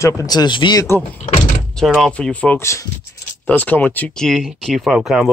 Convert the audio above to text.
Jump into this vehicle, turn on for you folks. Does come with two key fob combo.